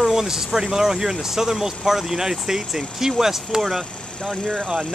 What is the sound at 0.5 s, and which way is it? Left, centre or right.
Speech, centre.